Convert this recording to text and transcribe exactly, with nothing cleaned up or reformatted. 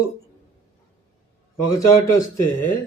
ఒకచోట వస్తే.